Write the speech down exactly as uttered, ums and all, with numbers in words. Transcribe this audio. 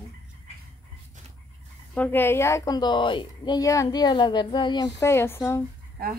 Porque ya cuando ya llevan días, la verdad, bien feas son. Ajá.